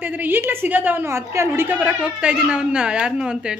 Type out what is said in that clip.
ಇದ್ರೆ ಈಗಲೇ ಸಿಗೋದ ಅವನು, ಅದಕ್ಕೆ ಅಲ್ಲಿ ಹುಡುಕ ಬರಕ್ಕೆ ಹೋಗ್ತಾ ಇದ್ದೀನಿ ಅವನ್ನ ಯಾರನ್ನೂ ಅಂತೇಳಿ.